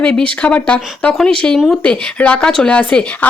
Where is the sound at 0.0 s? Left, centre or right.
Left.